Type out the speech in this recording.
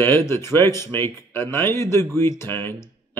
There, the tracks make a 90-degree turn.